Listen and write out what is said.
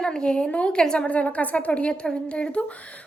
ನನಗೇನೂ ಕೆಲಸ ಮಾಡ್ಸಲ್ಲ. ಕಸ ತೊಡಿಯತ್ತವಿಂದ ಹಿಡಿದು.